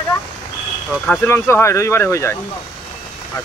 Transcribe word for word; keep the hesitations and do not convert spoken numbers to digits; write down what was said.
তো খাসির মাংস হয় রবিবারে হয়ে যায়।